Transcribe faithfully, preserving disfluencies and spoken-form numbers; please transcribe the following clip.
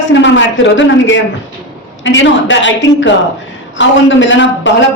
Cinema ಮಾಡ್ತಿರೋದು ನನಗೆ. And ಏನೋ, I think ಆ ಒಂದು ಮಿಲನ ಬಹಳ.